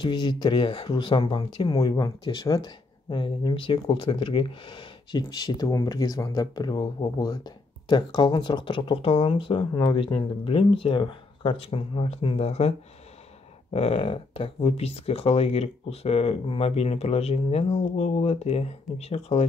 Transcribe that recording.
Реквизиттер, иә, Жусан банкте, Мой банкте шығады, немесе колл-центрге 77 11-ге звондап біліп алуға болады. Так, қалған сұрақтарға тоқталамыз ба? Мынау дейтін енді білеміз, иә, карточканың артындағы. Так, выписка қалай керек болса, мобильный приложениеден алуға болады, иә, немесе қалай.